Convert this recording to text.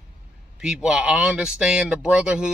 People, I understand the brotherhood.